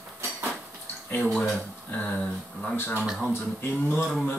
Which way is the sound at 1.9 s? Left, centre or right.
Left.